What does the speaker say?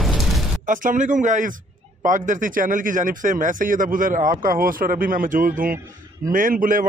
अस्सलाम वालेकुम गाइस, पाक धरती चैनल की जानिब से मैं सैयद अबूज़र आपका होस्ट और अभी मैं मौजूद हूँ मेन बुलेवार्ड।